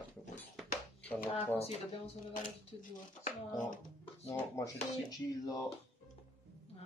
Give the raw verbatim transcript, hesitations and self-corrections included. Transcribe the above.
Stanno qua. Ah, Così dobbiamo sollevare tutti e due. No, no, ma c'è il sigillo.